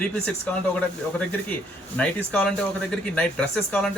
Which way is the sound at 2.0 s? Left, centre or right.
Centre.